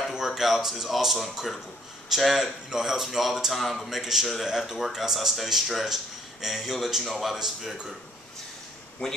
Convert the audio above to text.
After workouts is also critical. Chad, helps me all the time with making sure that after workouts I stay stretched, and he'll let you know why this is very critical. When